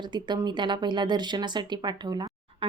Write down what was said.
तिथं मी त्याला पहिला दर्शनासाठी पाठवला.